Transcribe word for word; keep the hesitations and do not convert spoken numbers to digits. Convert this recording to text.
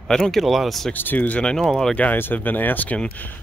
I don't get a lot of six twos, and I know a lot of guys have been asking